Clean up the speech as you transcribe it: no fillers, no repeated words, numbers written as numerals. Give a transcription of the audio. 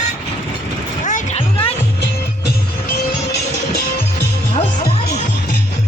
ચાલુ રાખ.